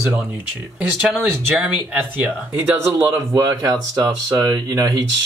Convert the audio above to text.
It on YouTube. His channel is Jeremy Ethier. He does a lot of workout stuff, so, you know, he